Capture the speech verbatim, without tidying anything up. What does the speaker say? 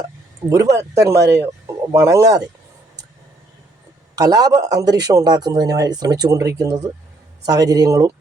ഗുരുഭക്തന്മാരെ വണങ്ങാതെ കലാപ അന്തരീക്ഷം ഉണ്ടാക്കുന്നതിനായി ശ്രമിച്ചുകൊണ്ടിരിക്കുന്നത് സാഹചര്യങ്ങളും.